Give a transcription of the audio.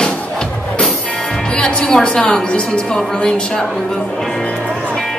We got two more songs. This one's called Rolene Shot Blue.